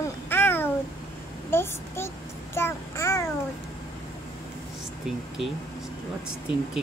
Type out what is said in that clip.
Out. The stick come out. Stinky? What stinky?